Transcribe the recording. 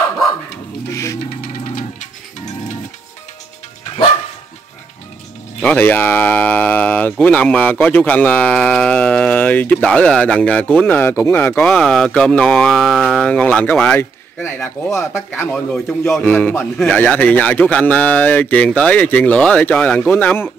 Đó thì cuối năm có chú Khanh giúp đỡ đàn cuốn cũng có cơm no ngon lành các bạn. Cái này là của tất cả mọi người chung vô chứ của mình. Dạ thì nhờ chú Khanh truyền tới truyền lửa để cho đàn cuốn ấm.